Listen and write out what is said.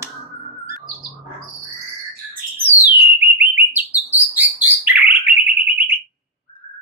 (no speech)